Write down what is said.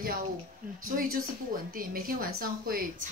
药物，所以就是不稳定，每天晚上会。